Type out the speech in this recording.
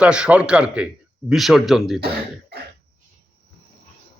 সরকারকে বিসর্জন দিতে হবে।